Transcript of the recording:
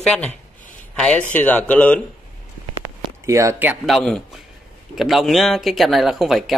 Phét này, 2SCR cỡ lớn. Thì kẹp đồng nhá, cái kẹp này là không phải kẹp.